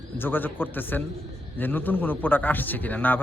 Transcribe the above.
যোগাযোগ করতেছেন যে নতুন কোনো প্রোডাক্ট আসছে কিনা। না।